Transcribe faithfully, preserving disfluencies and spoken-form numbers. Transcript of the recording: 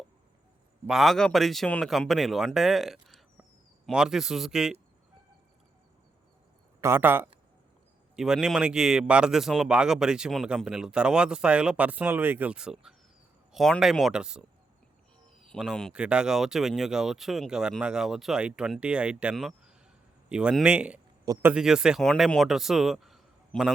బాగా పరిచయం ఉన్న కంపెనీలు అంటే మారుతి సుజుకి, టాటా, ఇవన్నీ మనకి భారతదేశంలో బాగా పరిచయం ఉన్న కంపెనీలు. తర్వాత స్థాయిలో personal vehicles Hyundai Motors, మనం క్రెటా కావచ్చు, వెన్యూ కావచ్చు, ఇంకా వెర్నా కావచ్చు, I twenty, I ten ఇవన్నీ ఉత్పత్తి చేసే హ్యుందాయ్ మోటార్స్ మన.